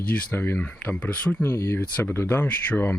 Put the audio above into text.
Дійсно, він там присутній, і від себе додам, що